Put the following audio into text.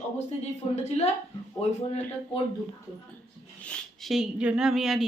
অবস্থায় যে ফোনটা ছিল, ওই ফোনের একটা কোড ঢুকতো। সেই জন্য আমি আর।